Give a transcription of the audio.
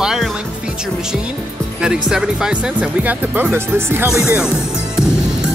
Firelink feature machine, betting 75 cents, and we got the bonus. Let's see how we do.